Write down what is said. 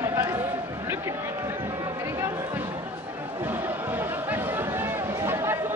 Le culbute.